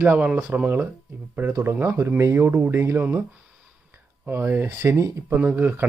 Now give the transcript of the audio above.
ാവാനുള്ള ശ്രമങ്ങൾ ഇപ്പോഴേ തുടങ്ങുക. ഒരു മെയ്യോട് കൂടിയെങ്കിലും ഒന്ന് ശനി ഇപ്പം നിങ്ങൾക്ക്.